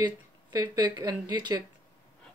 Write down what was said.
Facebook and YouTube.